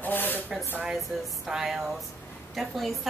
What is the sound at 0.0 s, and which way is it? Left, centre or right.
Spray, left.